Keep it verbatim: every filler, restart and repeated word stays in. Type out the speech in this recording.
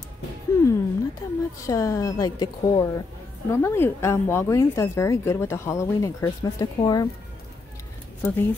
Hmm, not that much, uh, like decor. Normally, um, Walgreens does very good with the Halloween and Christmas decor. So these